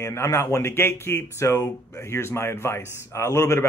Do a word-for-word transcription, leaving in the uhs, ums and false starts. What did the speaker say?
And I'm not one to gatekeep, so here's my advice. Uh, a little bit about